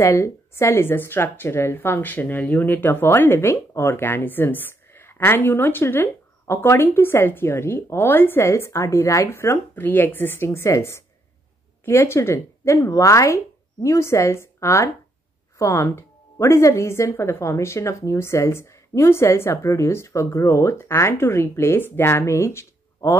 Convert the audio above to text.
Cell is a structural, functional unit of all living organisms. And you know, children, according to cell theory, all cells are derived from pre-existing cells. Clear, children? Then why new cells are formed? What is the reason for the formation of new cells? New cells are produced for growth and to replace damaged or